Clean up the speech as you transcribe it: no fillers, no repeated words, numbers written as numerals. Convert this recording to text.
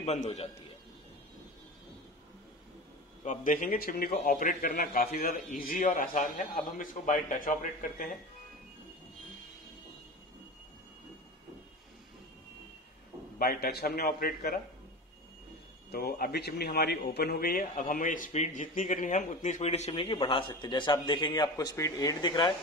बंद हो जाती है। तो आप देखेंगे चिमनी को ऑपरेट करना काफी ज्यादा इजी और आसान है। अब हम इसको by touch operate करते हैं। बाय टच हमने ऑपरेट करा तो अभी चिमनी हमारी ओपन हो गई है। अब हमें स्पीड जितनी करनी है हम उतनी स्पीड इस चिमनी की बढ़ा सकते हैं। जैसे आप देखेंगे आपको स्पीड 8 दिख रहा है।